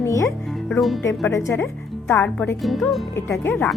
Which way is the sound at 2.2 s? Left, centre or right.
Left.